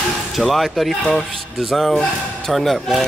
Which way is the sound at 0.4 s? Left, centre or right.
Centre.